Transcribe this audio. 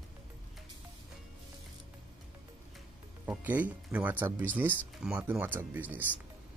Ok, men WhatsApp Business, m antre nan WhatsApp Business.